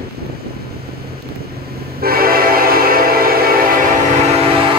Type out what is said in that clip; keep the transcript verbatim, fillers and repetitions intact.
(no speech)